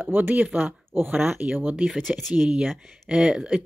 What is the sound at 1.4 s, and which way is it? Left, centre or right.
Speech, right.